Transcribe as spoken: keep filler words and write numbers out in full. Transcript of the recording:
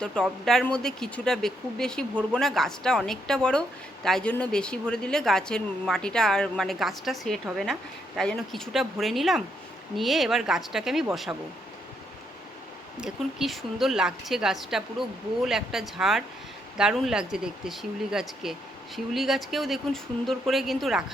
তো টবটার মধ্যে কিছুটা খুব বেশি ভরবো না, গাছটা অনেকটা বড়, তাই জন্য বেশি ভরে দিলে গাছের মাটিটা আর মানে গাছটা সেট হবে না, তাই জন্য কিছুটা ভরে নিলাম। নিয়ে এবার গাছটাকে আমি বসাবো। দেখুন কি সুন্দর লাগছে গাছটা, পুরো গোল একটা ঝাড়, দারুণ লাগছে দেখতে শিউলি গাছকে। শিউলি গাছকেও দেখুন সুন্দর করে কিন্তু রাখা।